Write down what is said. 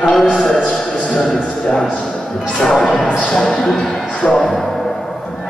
RSH is done its dance. From.